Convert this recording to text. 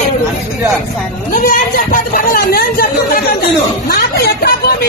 నువ్వేం చెప్పదు పర్వాలా, నేను చెప్తున్నా. నాకు ఎకరా భూమి.